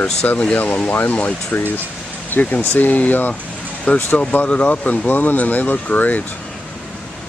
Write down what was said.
7-gallon limelight trees. As you can see, they're still budded up and blooming, and they look great.